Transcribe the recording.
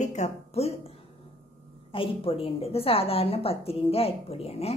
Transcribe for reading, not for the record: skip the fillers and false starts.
ഒരു കപ്പ് അരിപ്പൊടിയുണ്ട്. ഇത് സാധാരണ പത്തിരിന്റെ അരിപ്പൊടിയാണ്.